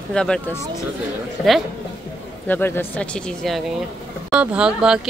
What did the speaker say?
ज़बरदस्त है, ज़बरदस्त अच्छी चीज़ें आ गई हैं। हाँ, भाग भाग के।